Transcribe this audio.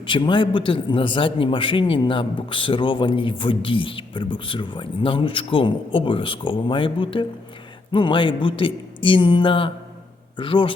Чи має бути на задній машині на буксированій водій при буксируванні? На гнучкому обов'язково має бути. Ну, має бути і на жорсткому.